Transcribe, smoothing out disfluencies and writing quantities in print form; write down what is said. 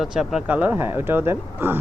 হচ্ছে আপনার কালার, হ্যাঁ ওইটাও দেন।